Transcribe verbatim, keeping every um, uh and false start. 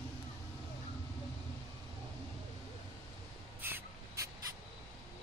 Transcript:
(no speech)